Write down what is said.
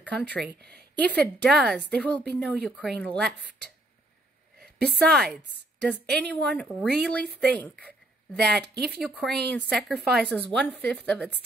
Country. If it does, there will be no Ukraine left. Besides, does anyone really think that if Ukraine sacrifices 1/5 of its